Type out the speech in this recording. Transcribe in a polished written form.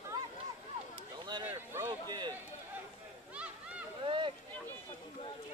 Don't let her broke it.